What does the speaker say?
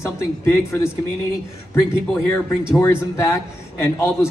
Something big for this community, bring people here, bring tourism back, and all those.